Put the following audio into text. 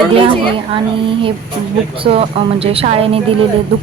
आहे आणि हे बुकचं म्हणजे शाळेने दिलेले.